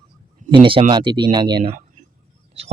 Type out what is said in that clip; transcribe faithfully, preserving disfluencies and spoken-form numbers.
Hindi na siya matitinag yan, oh. So,